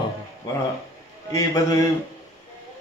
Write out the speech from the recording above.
પણ એ બધું.